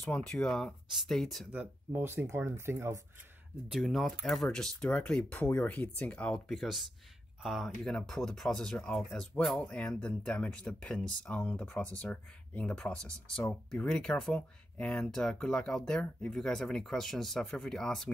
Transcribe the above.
Just want to state the most important thing of do not ever just directly pull your heatsink out, because you're gonna pull the processor out as well and then damage the pins on the processor in the process. So be really careful, and good luck out there. If you guys have any questions, feel free to ask me.